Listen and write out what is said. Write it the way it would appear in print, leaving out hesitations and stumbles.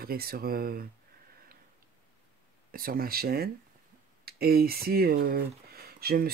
Sur ma chaîne. Et ici, je me